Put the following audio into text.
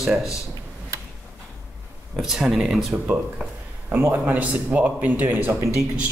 Process of turning it into a book. And what I've been doing is I've been deconstructing.